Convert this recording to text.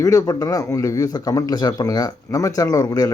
Video பற்றினா உங்களுடைய வியூஸை கமெண்ட்டில் ஷேர் பண்ணுங்கள். நம்ம சேனலில் வரக்கூடிய.